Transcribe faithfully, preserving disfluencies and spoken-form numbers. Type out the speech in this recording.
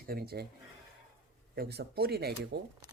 지금 이제 여기서 뿌리 내리고.